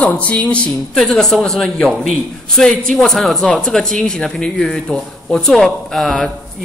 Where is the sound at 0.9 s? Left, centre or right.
Centre.